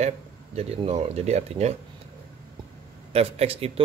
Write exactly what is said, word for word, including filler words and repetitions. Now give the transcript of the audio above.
F jadi nol. Jadi artinya F X itu